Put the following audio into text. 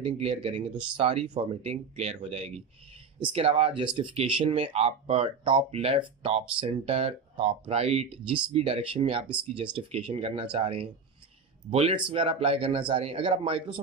Clear करेंगे तो सारी फॉर्मेटिंग क्लियर हो जाएगी। इसके अलावा जस्टिफिकेशन में आप top left, top center, top right, जिस भी डायरेक्शन में आप इसकी जस्टिफिकेशन करना चाह रहे हैं, बुलेट्स वगैरह अप्लाई करना चाह रहे हैं। अगर आप माइक्रोसॉफ्ट